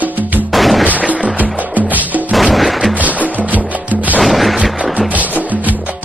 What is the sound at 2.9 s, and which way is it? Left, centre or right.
Music, right.